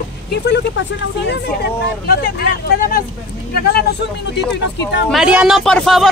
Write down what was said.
¿Qué fue lo que pasó en la audiencia? Nada más, regálanos un minutito y nos quitamos. Mariano, por favor.